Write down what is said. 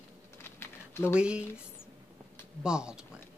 Louise Baldwin.